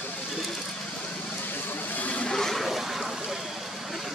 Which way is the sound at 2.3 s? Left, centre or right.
Centre.